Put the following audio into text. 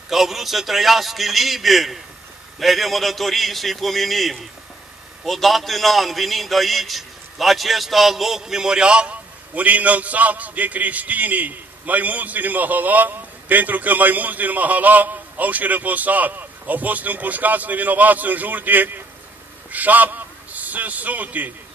Că au vrut să trăiască liber, noi avem o datorie să-i pomenim. O dată în an, venind aici, la acest loc memorial, unde e înălțat de creștinii mai mulți din Mahala, pentru că mai mulți din Mahala au și răposat, au fost împușcați nevinovați în jur de 700.